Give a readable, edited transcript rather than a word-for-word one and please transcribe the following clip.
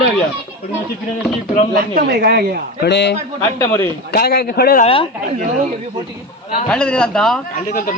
कडे काय काय खडे लाया.